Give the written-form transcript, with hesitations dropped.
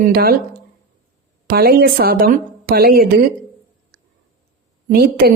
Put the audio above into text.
என்றால் பழைய சாதம், பழையது, நீத்த.